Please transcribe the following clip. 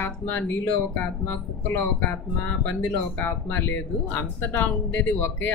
ఆత్మ, నీలో ఒక ఆత్మ, కుక్కలో ఒక ఆత్మ, పందిలో ఒక ఆత్మ లేదు. అంతటా ఉండేది ఒకే.